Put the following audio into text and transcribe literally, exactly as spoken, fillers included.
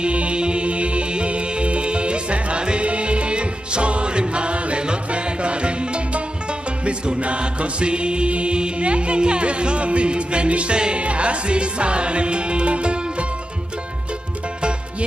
שערים, שחורים הלילות וקרים, מזגו נא כוסית וחבית ונשתה עסיס הרים.